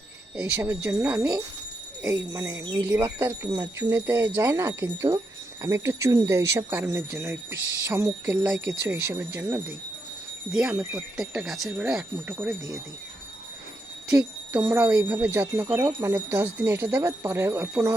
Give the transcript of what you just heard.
এইসবের জন্য আমি এই মানে মিলিবাগ আর চুনেতে যায় না, কিন্তু আমি একটু চুন দিই এইসব কারণের জন্য, শামুক কেল্লায় কিছু এইসবের জন্য দিই। দিয়ে আমি প্রত্যেকটা গাছের গোড়ায় এক মুঠো করে দিয়ে দিই। ঠিক তোমরাও এইভাবে যত্ন করো, মানে 10 দিন এটা দেবে, পরে 15।